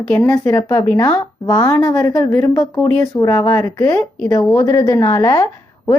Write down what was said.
என்ன சிறப்பு அப்படின்னா, வானவர்கள் விரும்பக்கூடிய சூறாவாக இருக்குது. இதை ஓதுறதுனால ஒரு